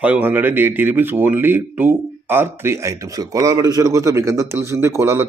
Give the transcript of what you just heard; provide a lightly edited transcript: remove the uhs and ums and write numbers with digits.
580 rupees only 2 or 3 items. Kolar విషయానికి వస్తే మీకు ఎంత తెలిసిందే, కోలార్లో.